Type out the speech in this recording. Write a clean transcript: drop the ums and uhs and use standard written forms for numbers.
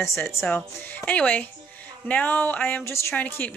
Miss it. So anyway, now I am just trying to keep